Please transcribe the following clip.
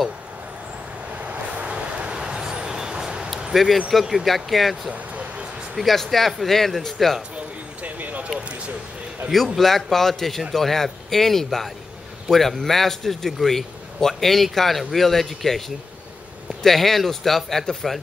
Vivian Cook, you got cancer. You got staffers handling stuff. You black politicians don't have anybody with a master's degree or any kind of real education to handle stuff at the front.